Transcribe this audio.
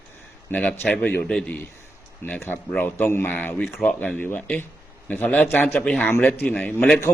นะครับใช้ประโยชน์ได้ดี นะครับ เราต้องมาวิเคราะห์กันหรือว่าเอ๊ะนะครับแล้วอาจารย์จะไปหาเมล็ดที่ไหน เมล็ดเขา